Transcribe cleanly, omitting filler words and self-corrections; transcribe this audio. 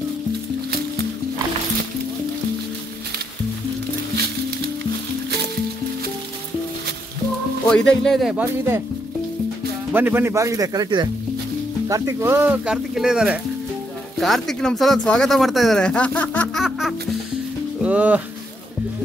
ಓ ಇದೆ, ಇಲ್ಲೇ ಇದೆ, ಬಾಗಿಲಿದೆ. ಬನ್ನಿ ಬನ್ನಿ, ಬಾಗಿಲಿದೆ, ಕರೆಕ್ಟ್ ಇದೆ. ಕಾರ್ತಿಕ್, ಓ ಕಾರ್ತಿಕ್ ಇಲ್ಲೇ ಇದ್ದಾರೆ. ಕಾರ್ತಿಕ್ ನಮ್ಮ ಸಲ ಸ್ವಾಗತ ಮಾಡ್ತಾ ಇದ್ದಾರೆ. ಓ.